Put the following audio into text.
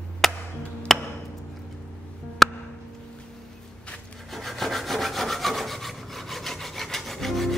(no speech)